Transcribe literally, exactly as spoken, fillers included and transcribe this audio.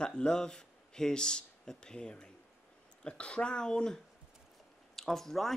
That love his appearing. A crown of